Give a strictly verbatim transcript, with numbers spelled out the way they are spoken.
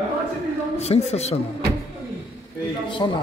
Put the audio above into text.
Sensacional. Só nada.